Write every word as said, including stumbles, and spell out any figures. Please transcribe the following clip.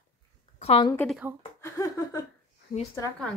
खांग के दिखाओ, इस तरह खांग।